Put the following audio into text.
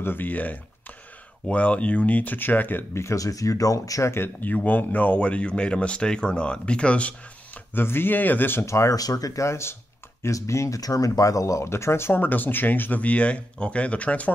The VA? Well, you need to check it, because if you don't check it, you won't know whether you've made a mistake or not. Because the VA of this entire circuit, guys, is being determined by the load. The transformer doesn't change the VA, okay? The transformer